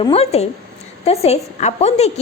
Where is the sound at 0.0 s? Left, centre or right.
Left.